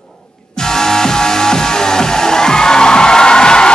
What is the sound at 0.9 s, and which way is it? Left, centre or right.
Music, left.